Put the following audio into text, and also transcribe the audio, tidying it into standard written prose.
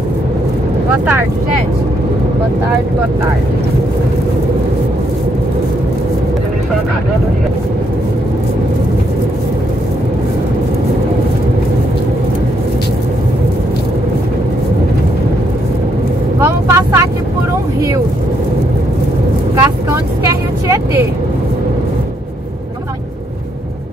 Boa tarde, gente. Boa tarde, boa tarde. Vamos passar aqui por um rio. O Cascão diz que é Rio Tietê.